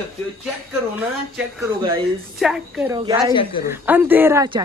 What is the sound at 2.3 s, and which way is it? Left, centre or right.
Speech, centre.